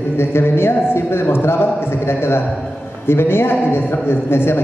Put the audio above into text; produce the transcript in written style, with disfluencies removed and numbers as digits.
Que venía siempre demostraba que se quería quedar. Y venía y me decía, me